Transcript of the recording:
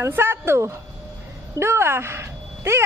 Satu, dua, tiga.